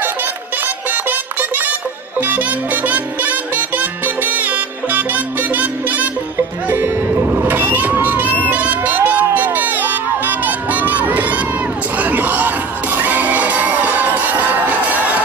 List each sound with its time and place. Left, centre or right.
1.6 s music: right